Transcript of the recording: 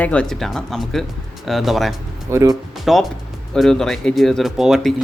വെച്ചിട്ടാണ് നമുക്ക് എന്താ പറയുക, ഒരു ടോപ്പ് ഒരു എന്താ പറയുക പോവർട്ടി.